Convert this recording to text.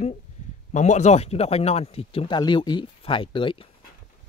Mà muộn rồi chúng ta khoanh non thì chúng ta lưu ý phải tưới.